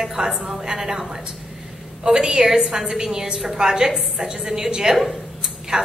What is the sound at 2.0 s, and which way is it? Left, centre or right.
A woman's voice, right.